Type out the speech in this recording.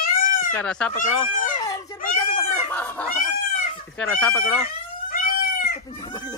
इसका रसा पकड़ो, इसका रसा पकड़ो।